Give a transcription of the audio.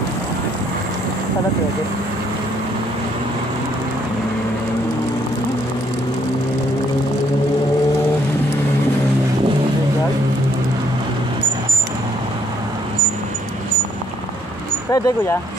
Sana pwede. Legal. Pwede, kuya?